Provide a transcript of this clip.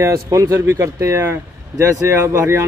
Sponsor भी करते हैं। जैसे अब हरियाणा।